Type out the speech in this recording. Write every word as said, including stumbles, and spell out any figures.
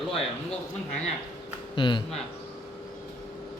ร้อยอะมันบ่มันหายาก อืม มาก